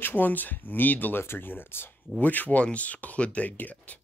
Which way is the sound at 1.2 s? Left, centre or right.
Left.